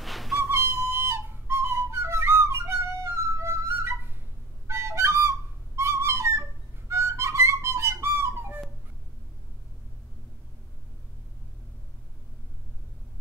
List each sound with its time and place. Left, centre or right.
0.0 s whistle: centre
0.5 s whistle: right
4.6 s flute: right
5.8 s whistle: right
6.9 s music: right